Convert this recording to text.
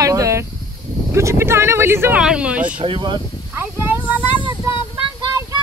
Vardır. Küçük bir tane valizi varmış. Kaykayı var. Ay.